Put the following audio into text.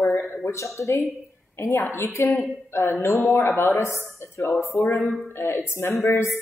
Workshop today. And yeah, you can know more about us through our forum, its members.